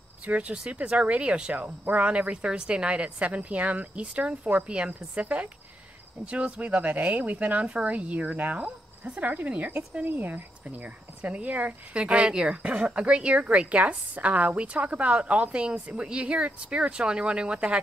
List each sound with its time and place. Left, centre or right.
0.2 s speech: right